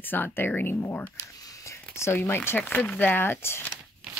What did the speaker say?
It's not there anymore. So you might check for that.